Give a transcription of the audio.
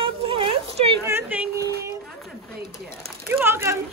Hair straightener thingy. That's a big gift. You're welcome.